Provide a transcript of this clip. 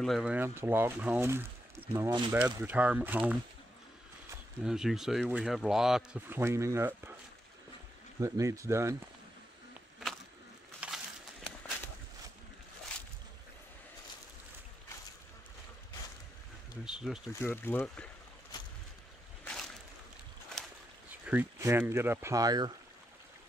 We live in. It's a log home. My mom and dad's retirement home. And as you can see, we have lots of cleaning up that needs done. This is just a good look. This creek can get up higher.